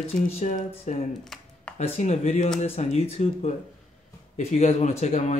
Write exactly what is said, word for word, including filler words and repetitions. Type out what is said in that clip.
thirteen shots, and I seen a video on this on YouTube, but if you guys wanna check out my